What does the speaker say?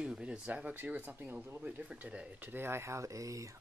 It is Zyvox here with something a little bit different today. Today I have a